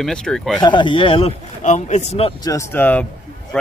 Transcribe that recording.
Mystery question. Yeah, look, it's not just.